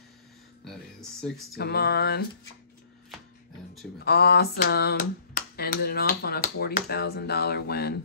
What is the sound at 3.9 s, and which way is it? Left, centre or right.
Speech, left.